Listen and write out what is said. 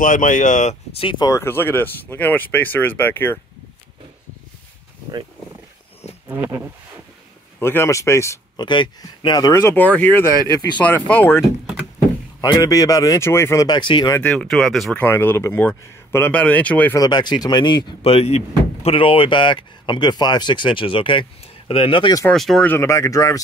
Slide my seat forward, because look at this. Look how much space there is back here. Right. Look how much space, okay? Now, there is a bar here that if you slide it forward, I'm going to be about an inch away from the back seat, and I do have this reclined a little bit more, but I'm about an inch away from the back seat to my knee, but you put it all the way back, I'm good 5-6 inches, okay? And then nothing as far as storage on the back of driver's